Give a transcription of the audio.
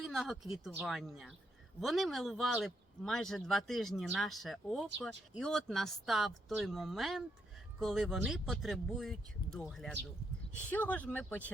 Квітування. Вони милували майже 2 тижні наше око, і от настав той момент, коли вони потребують догляду. З чого ж ми починаємо?